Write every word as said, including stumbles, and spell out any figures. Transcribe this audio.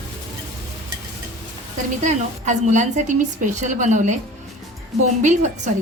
तर मित्रांनो, आज मुलांसाठी मी स्पेशल बनवले बोंबील, सॉरी.